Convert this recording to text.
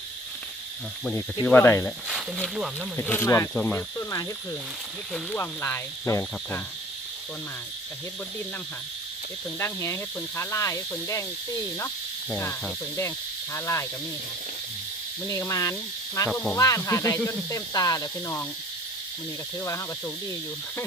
อ่ะมื้อนี้ก็ถือว่าได้แหละ เป็นเห็ดรวมเนาะมื้อ เป็นเห็ดรวมส่วนมาก ส่วนมากเห็ดเผิงเห็ดเผิงร่วมหลาย แม่นครับผม ค่ะส่วนมากก็เห็ดบดดินนํค่ะเห็ดเผิงด่างแหเห็ดเผิงขาลายเห็ดเผิงแดงซี่เนาะ แม่นครับ ค่ะเห็ดเผิงแดงขาลายก็มีค่ะมื้อนี้ก็มานมานกว่าเมื่อวานค่ะได้จนเต็มตาแล้วพี่น้องมื้อนี้ก็ถือว่าเฮาก็โชคดีอยู่